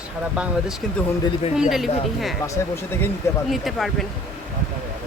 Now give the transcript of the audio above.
সারা বাংলাদেশ কিন্তু home delivery. Home delivery, হ্যাঁ। বাসায় বসে থেকেই নিতে পারবেন। নিতে পারবেন।